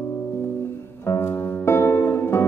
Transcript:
(no speech)